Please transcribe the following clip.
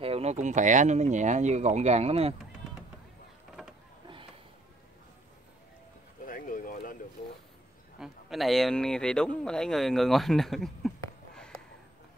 Theo nó cũng khỏe, nó nhẹ như gọn gàng lắm nha. Có thể người ngồi lên được luôn. Cái này thì đúng, có thể người ngồi lên được.